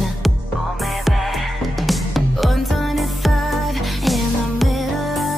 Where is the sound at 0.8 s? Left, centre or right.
Centre.